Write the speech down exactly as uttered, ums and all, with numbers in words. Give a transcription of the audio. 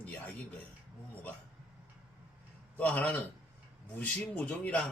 이야기인 거예요. 무무가. 또 하나는 무시무종이라.